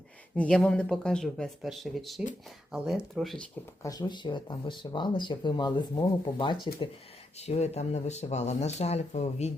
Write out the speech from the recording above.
Ні, я вам не покажу весь перший відшив, але трошечки покажу, що я там вишивала, щоб ви мали змогу побачити, що я там не вишивала. На жаль, в відео.